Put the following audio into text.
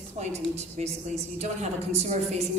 Point, and basically, so you don't have a consumer-facing